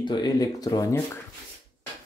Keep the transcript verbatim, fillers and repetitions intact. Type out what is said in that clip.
Electronic.